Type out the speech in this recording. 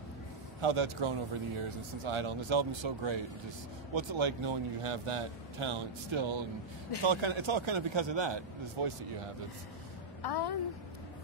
How that's grown over the years, and since Idol, and this album's so great. Just what's it like knowing you have that talent still, and it's all kind of because of that, this voice that you have. That's.